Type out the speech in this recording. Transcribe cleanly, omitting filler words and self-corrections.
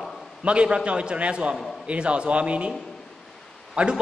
මගේ ප්‍රඥාව එච්චර නෑ ස්වාමීනි. ඒ නිසා ස්වාමීනි අඩු.